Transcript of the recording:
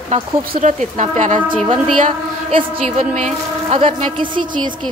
इतना खूबसूरत, इतना प्यारा जीवन दिया। इस जीवन में अगर मैं किसी चीज़ के